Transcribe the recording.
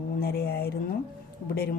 3:30 ആയിരുന്നു. ഇവിടെ ഒരു